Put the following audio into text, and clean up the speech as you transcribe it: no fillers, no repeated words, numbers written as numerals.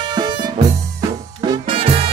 (no speech)